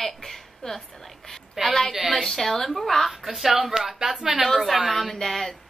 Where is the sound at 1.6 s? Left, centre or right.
Centre.